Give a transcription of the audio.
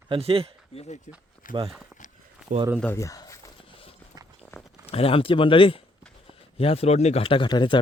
हनशी बर, वरून जाऊया. आणि आमची मंडळी ह्याच रोडने घाटाघाटाने चढ.